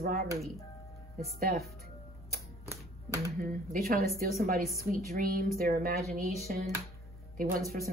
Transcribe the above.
Robbery. It's theft. They're trying to steal somebody's sweet dreams, their imagination. They want this person